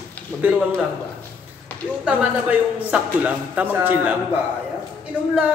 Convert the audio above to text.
Pero lang ba? Yung tama na ba yung sakto lang, tamang chill lang. Ano ba? Inom lang.